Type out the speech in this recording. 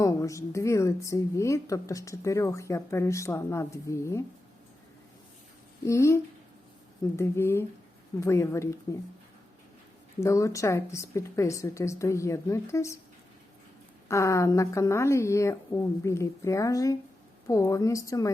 Знову ж дві лицеві, тобто з чотирьох я перейшла на дві і дві виворітні. Долучайтесь, підписуйтесь, доєднуйтесь. А на каналі є у білій пряжі повністю.